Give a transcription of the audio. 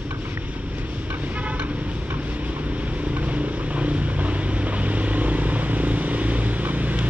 (no speech)